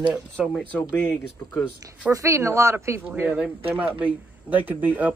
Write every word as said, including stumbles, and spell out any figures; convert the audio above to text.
So so big is because we're feeding a lot of people here. Yeah, they they might be they could be up.